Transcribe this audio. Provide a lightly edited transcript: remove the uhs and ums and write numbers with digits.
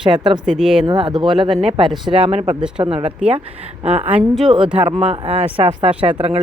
ക്ഷേത്രം സ്ഥിതി ചെയ്യുന്നത്. അതുപോലെ തന്നെ പരശുരാമൻ പ്രതിഷ്ഠ നടത്തിയ 5 ധർമ്മശാസ്താ ക്ഷേത്രങ്ങളിൽ.